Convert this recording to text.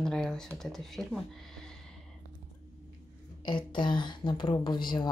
Понравилась вот эта фирма. Это на пробу взяла.